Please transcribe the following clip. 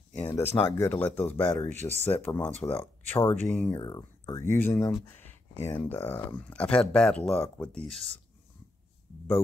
And it's not good to let those batteries just sit for months without charging or using them. And I've had bad luck with these